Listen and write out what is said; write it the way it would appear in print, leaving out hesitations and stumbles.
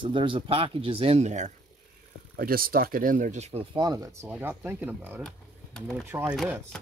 So there's a packages in there. I just stuck it in there just for the fun of it. So I got thinking about it. I'm going to try this.